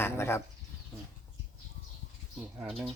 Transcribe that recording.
นะครับ นี่51